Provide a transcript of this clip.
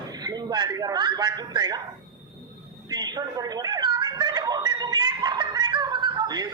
मग भांडी घरात भांडूच नाही का? ती बोलते तुम्ही. एक.